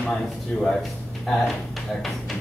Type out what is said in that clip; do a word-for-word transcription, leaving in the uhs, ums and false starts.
Minus two x at x.